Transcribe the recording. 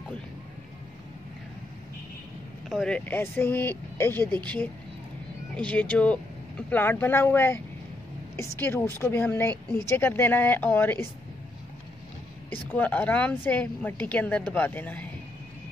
और ऐसे ही ये देखिए, ये जो प्लांट बना हुआ है इसके रूट्स को भी हमने नीचे कर देना है और इसको आराम से मिट्टी के अंदर दबा देना है।